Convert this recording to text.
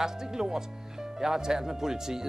Plastiklort. Jeg har talt med politiet.